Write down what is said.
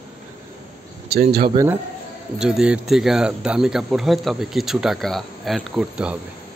Change হবে না। যদি এর থেকে দামি কাপড় হয় তবে কিছু টাকা অ্যাড করতে হবে।